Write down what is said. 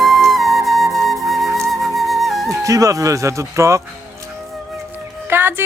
কি বাটি রয়েছে এত টক? কাজী।